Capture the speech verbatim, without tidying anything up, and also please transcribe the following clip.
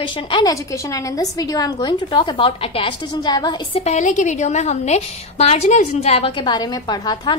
And education, and in this video I am going to talk about attached gingiva. इससे पहले की video में हमने मार्जिनल जिंजाइवा के बारे में पढ़ा था।